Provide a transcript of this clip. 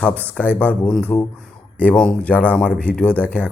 Subscriber বন্ধু এবং যারা আমার ভিডিও দেখে।